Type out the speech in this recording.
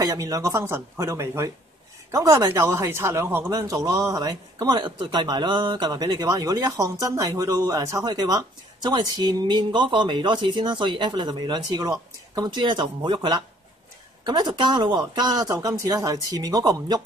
係入面兩個 function 去到微佢。咁佢係咪又係拆兩項咁樣做咯？係咪？咁我哋計埋啦，計埋俾你嘅話，如果呢一項真係去到拆開嘅話，就係前面嗰個微多次先啦，所以 F 咧就微兩次噶咯。咁 G 咧就唔好喐佢啦。咁咧就加咯喎，加就今次咧就係前面嗰個唔喐。